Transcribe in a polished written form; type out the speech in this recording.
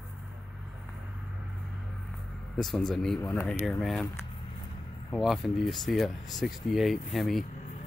This one's a neat one right here, man. How often do you see a 68 Hemi?